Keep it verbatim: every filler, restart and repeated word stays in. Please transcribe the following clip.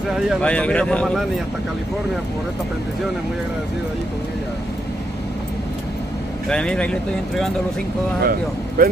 Gracias ahí a nuestra amiga Mama Nani hasta California por estas bendiciones, muy agradecido ahí con ella. Mira, ahí le estoy entregando los cinco dólares, tío.